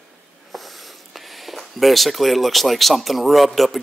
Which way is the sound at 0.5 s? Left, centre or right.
Centre.